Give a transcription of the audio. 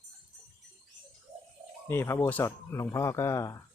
นี่พระโบสถหลวงพ่อก็